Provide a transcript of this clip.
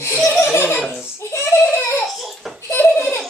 Bolas.